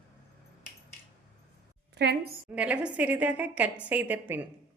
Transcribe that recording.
Friends, இந்த அளவு சிறிதாக கட் செய்த பின்.